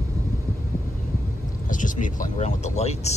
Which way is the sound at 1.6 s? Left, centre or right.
Left.